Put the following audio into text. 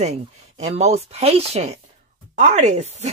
And most patient artist.